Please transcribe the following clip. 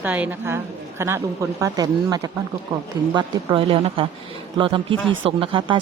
ใจนะคะ คณะลุงพลป้าแตนมาจากบ้านกกอกถึงวัดเรียบร้อยแล้วนะคะ เราทำพิธีส่งนะคะตา